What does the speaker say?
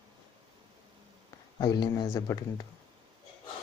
I will name as a button 2.